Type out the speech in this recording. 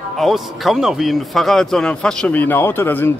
Aus, kaum noch wie ein Fahrrad, sondern fast schon wie ein Auto. Da sind